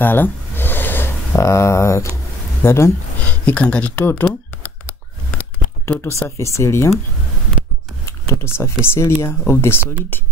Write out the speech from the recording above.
Color, that one ikhala ngati total surface area of the solid.